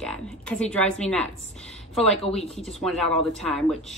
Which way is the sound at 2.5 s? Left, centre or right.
Centre.